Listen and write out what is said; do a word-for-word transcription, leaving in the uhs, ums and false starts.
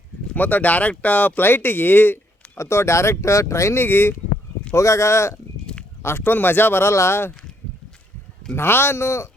ಮತ್ತು ಡೈರೆಕ್ಟ್ ಫ್ಲೈಟಿಗೆ ಅಥವಾ ಡೈರೆಕ್ಟ್ ಟ್ರೈನಿಗೆ ಹೋಗಾಗ ಅಷ್ಟೊಂದು ಮಜಾ ಬರಲ್ಲ. ನಾನು.